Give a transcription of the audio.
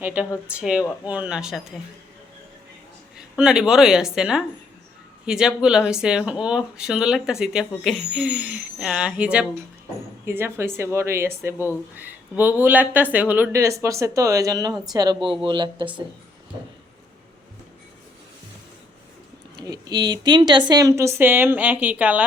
এটা হচ্ছে ওড়নার সাথে, ওনারই বড়ই আসছে না? হিজাবগুলো হয়েছে, ও সুন্দর লাগতেছে ইতিয়াপুকে। হিজাব হিজাব হয়েছে বড়ই আছে, বউ বউ বউ লাগতাছে। হলুদ ড্রেস পরছে তো এই জন্য হচ্ছে আরো বউ বউ লাগতাছে। এই তিনটা same to same একই কালার।